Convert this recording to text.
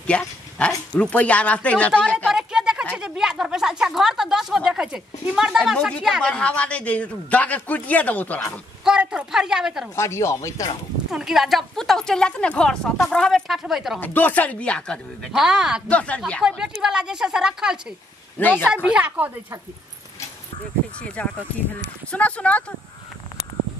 क्या है रुपैया रहतै ना। तोरे तोरे के देखै छै जे बियाह तोर पैसा अच्छा घर त 10 गो देखै छै। ई मर्दवा सठिया बढ़ावा नहीं दे तू दागे कुटिए देबो तोरा हम। करैत रहो फरियाबैत रहो फरियाबैत रहो। उनकी बात जब पुतहु चलि जात ने घर से तब रहबे ठठबैत रहो। दोसर बियाह कर देबै बेटा। हां दोसर बियाह कोई बेटी वाला जे छै से रखल छै दोसर बियाह क दै छथिन। देखै छियै जाकऽ की भेलै। सुनो सुनो।